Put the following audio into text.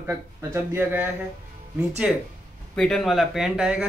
का टचअप दिया गया है। नीचे पैटर्न वाला पैंट आएगा।